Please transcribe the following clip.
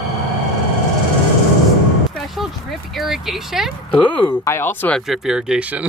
Special drip irrigation. Ooh, I also have drip irrigation.